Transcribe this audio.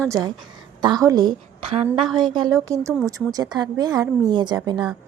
যায়, তাহলে ঠান্ডা হয়ে গেলেও কিন্তু মুচমুচে থাকবে আর মিয়ে যাবে না।